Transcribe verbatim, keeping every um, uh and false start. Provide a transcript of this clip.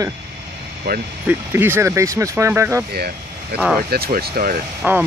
Pardon? Did, did he say the basement's flaring back up? Yeah, that's uh, where that's where it started. Um.